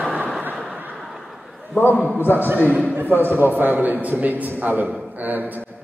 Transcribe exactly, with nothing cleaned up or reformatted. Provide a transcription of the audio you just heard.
Mum was actually the first of our family to meet Alan, and